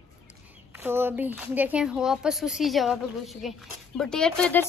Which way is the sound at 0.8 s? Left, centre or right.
Centre.